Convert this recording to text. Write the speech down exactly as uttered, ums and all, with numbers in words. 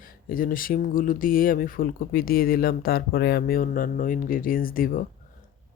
এই জন্য শিমগুলো দিয়ে আমি ফুলকপি দিয়ে দিলাম, তারপরে আমি অন্যান্য ইনগ্রেডিয়েন্টস দিব।